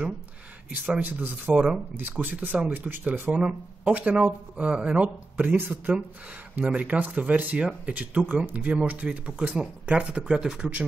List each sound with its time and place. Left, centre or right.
1.0 s speech: right; by 10.7 s centre